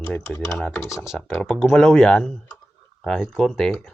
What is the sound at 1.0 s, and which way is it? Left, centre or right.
Speech, centre.